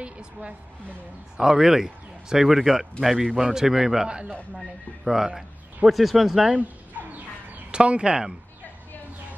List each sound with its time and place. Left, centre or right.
0.0 s a woman's voice: right
1.4 s speech: centre
5.9 s speech: centre
6.5 s dog: right
7.7 s a woman's voice: right